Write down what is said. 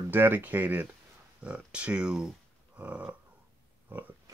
Dedicated to